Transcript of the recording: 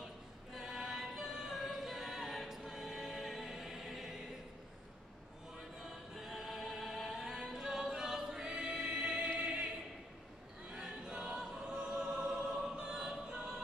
Banner yet wave o'er the land of the free and the home of the